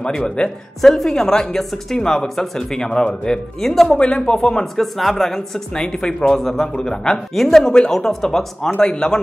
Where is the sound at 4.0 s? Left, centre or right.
Left.